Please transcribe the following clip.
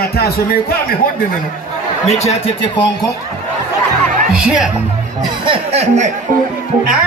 Ata so mekɔ a me ho de me no, mekyɛ tete pɔnkɔ. Hwɛ.